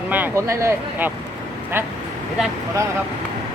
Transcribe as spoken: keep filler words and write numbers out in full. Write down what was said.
มาก ผลอะไรเลย ครับ นะเห็นไหม ขอได้นะครับ